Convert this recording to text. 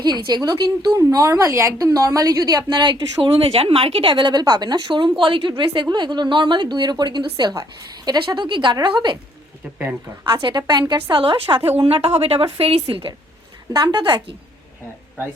দেখিয়ে দিচ্ছি। এগুলো কিন্তু নর্মালি, একদম নর্মালি যদি আপনারা একটু শোরুমে যান, মার্কেটে অ্যাভেলেবেল পাবেন না। শোরুম কোয়ালিটির ড্রেস এগুলো। এগুলো নর্মালি দুইয়ের উপরে কিন্তু সেল হয়। এটার সাথেও কি গারারা হবে? এটা প্যান্ট কাট। আচ্ছা, এটা প্যান্ট কাট সালোয়ার, সাথে ওড়নাটা হবে এটা আবার ফেরি সিল্কের। দামটা তো একই? হ্যাঁ, প্রাইস।